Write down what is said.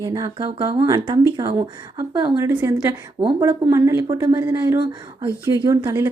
ஏன்னா அக்காவுக்காகவும் தம்பிக்காகவும். அப்போ அவங்க ரெண்டு சேர்ந்துட்டேன் உன் பொழப்பு மண்ணள்ளி போட்ட மாதிரி தானே ஆயிரும். ஐயோன்னு தலையில்.